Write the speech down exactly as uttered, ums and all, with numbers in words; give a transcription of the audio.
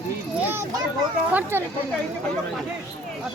খরচ।